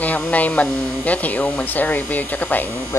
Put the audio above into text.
Ngày hôm nay mình giới thiệu, mình sẽ review cho các bạn về.